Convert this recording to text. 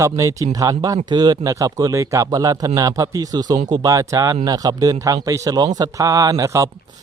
ครับในถิ่นฐานบ้านเกิดนะครับ ก็เลยกราบอาราธนาพระภิกษุสงฆ์ครูบาอาจารย์นะครับ เดินทางไปฉลองศรัทธานะครับ